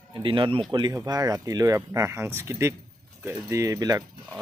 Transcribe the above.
দিনত মুকলি সভা, ৰাতিলৈ আপোনাৰ সাংস্কৃতিক যিবিলাক।